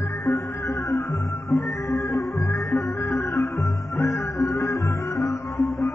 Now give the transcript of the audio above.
(no speech)